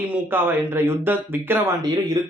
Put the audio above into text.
அதிமுகவா என்ற யுத்த விக்கிரவாண்டியில்.